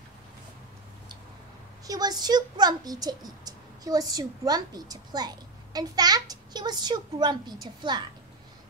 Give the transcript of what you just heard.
He was too grumpy to eat. He was too grumpy to play. In fact, he was too grumpy to fly.